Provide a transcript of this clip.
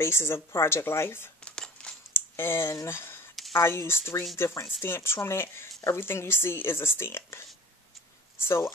Basis of Project Life. And I use 3 different stamps from that. Everything you see is a stamp. So